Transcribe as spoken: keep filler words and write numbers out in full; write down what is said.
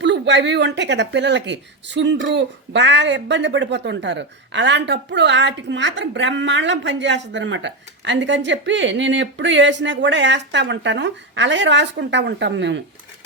అవి ఉంటాయి కదా పిల్లలకి, సుండ్రు బాగా ఇబ్బంది పడిపోతుంటారు. అలాంటప్పుడు వాటికి మాత్రం బ్రహ్మాండం పనిచేస్తుంది అనమాట. అందుకని చెప్పి నేను ఎప్పుడు వేసినా కూడా వేస్తూ ఉంటాను, అలాగే రాసుకుంటూ ఉంటాం మేము.